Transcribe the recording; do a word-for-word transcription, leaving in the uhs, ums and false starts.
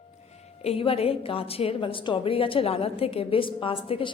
এইবারে গাছের মানে স্ট্রবেরি গাছের রানার থেকে বেশ পাঁচ থেকে।